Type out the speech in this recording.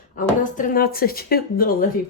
А у нас 13 доларів.